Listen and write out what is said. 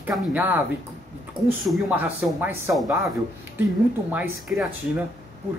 Caminhava e consumia uma ração mais saudável, tem muito mais creatina por